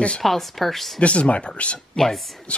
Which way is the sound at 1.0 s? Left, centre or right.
Left.